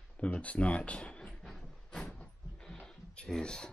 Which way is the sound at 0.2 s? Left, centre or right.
Left.